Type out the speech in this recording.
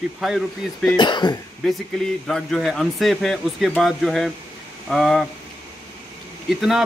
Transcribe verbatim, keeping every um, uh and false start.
Five rupees पे। Basically drug जो है अनसेफ है। उसके बाद जो है आ, इतना।